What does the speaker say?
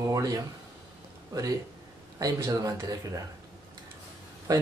Volume ഒരു 50% ഇടുകയാണ്.